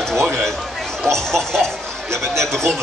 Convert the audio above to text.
Hoor, hé. Oh, jij bent net begonnen.